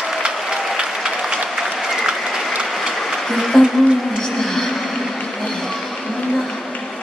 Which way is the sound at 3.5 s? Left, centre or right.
Centre.